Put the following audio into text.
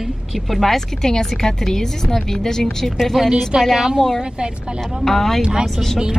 Que por mais que tenha cicatrizes na vida, a gente prefere espalhar amor. Prefere espalhar o amor. Ai, nossa, que lindo.